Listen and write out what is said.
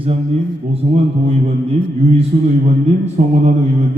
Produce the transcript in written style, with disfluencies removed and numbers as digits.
시장님, 노성환 도의원님, 유희순 의원님, 성원환 의원님.